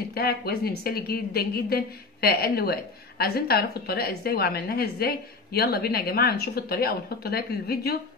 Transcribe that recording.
بتاعك وزن مثالي جدا جدا في أقل وقت. عايزين تعرفوا الطريقة إزاي وعملناها إزاي؟ يلا بينا يا جماعة نشوف الطريقة ونحط لايك للفيديو.